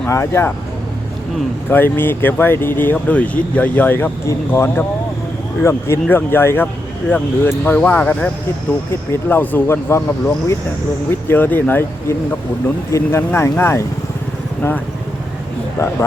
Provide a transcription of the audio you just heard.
หายาก ใครมีเก็บไว้ดีๆครับด้วยชิ้นใหญ่ๆครับกินก่อนครับ เรื่องกินเรื่องใหญ่ครับ เรื่องอื่นค่อยว่ากันครับคิดถูกคิดผิดเล่าสู่กันฟังกับหลวงวิทย์นะหลวงวิทย์เจอที่ไหนกินครับอุดหนุนกินกันง่ายๆ นะ